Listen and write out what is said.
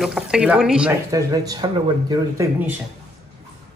كطيبو نيشان. ما يحتاج لا يتشحر لا والو، ديرو يطيب نيشان.